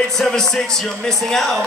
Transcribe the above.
876, you're missing out.